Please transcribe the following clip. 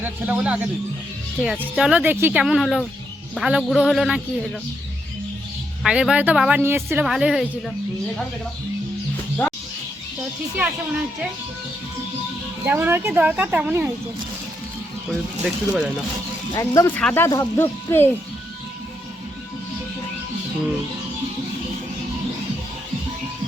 ছিল বলে আগে দিয়ে দিলাম। ঠিক আছে, চলো দেখি কেমন হলো, ভালো গুঁড়ো হলো না কি হলো। আগের বারে তো বাবা নিয়ে এসেছিলো, ভালোই হয়েছিল। এখানে দেখলাম। তো ঠিকই আছে মনে হচ্ছে, যেমন আর কি দরকার তেমনই হয়েছে। দেখতে তো পাওয়া যায় না। একদম সাদা ধপধপে। হুম।